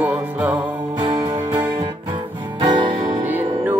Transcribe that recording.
Was lost. Didn't know.